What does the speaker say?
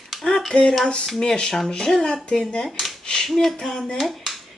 A teraz mieszam żelatynę, śmietanę.